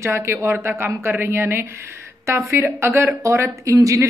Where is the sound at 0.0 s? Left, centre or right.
Right.